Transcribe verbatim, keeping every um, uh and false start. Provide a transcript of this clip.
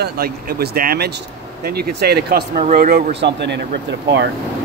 Like it was damaged. Then you could say the customer rode over something and it ripped it apart.